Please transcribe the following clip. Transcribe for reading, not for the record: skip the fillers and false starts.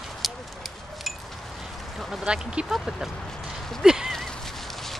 Don't know that I can keep up with them.